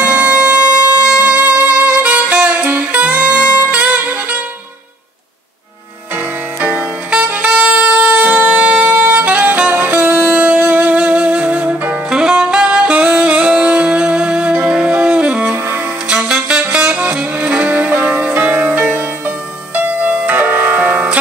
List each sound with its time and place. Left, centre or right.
0.0 s music: right
6.1 s saxophone: right
12.1 s saxophone: centre
15.5 s music: right
16.1 s saxophone: centre